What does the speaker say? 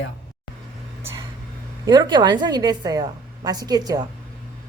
자, 이렇게 완성이 됐어요. 맛있겠죠?